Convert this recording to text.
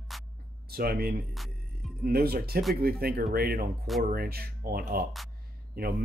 So, I mean, and those I typically think are rated on 1/4 inch on up. You know,